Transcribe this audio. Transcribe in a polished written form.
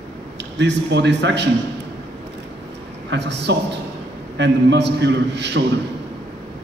This body section has a soft and muscular shoulder.